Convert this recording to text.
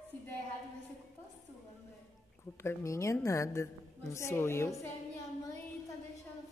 Se der errado, vai ser culpa sua, né? Culpa minha nada, não sou eu. Você é minha mãe e tá deixando.